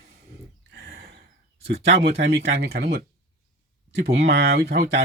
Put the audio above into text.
ศึกเจ้ามวยไทยมีการแข่งขันทั้งหมด ที่ผมมาวิพากษ์วิจารณ์